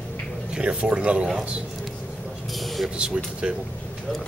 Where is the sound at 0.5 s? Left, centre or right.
Right.